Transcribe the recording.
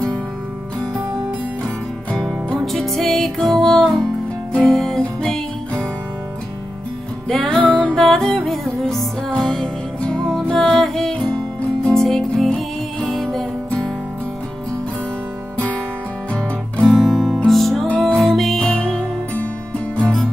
Won't you take a walk with me down by the riverside? Hold my hand, take me back. Show me.